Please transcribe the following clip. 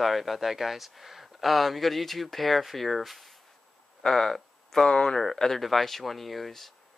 Sorry about that, guys. You go to YouTube Pair for your phone or other device you want to use.